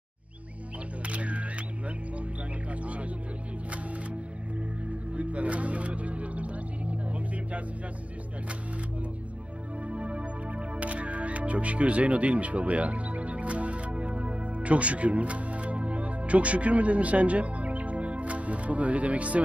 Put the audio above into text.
Çok şükür Zeyno değilmiş baba ya. Çok şükür mü? Çok şükür mü dedim sence? Yok baba, öyle demek istemedim.